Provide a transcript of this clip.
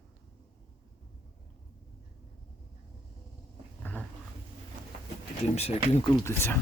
Ага. Подивимося, як він крутиться.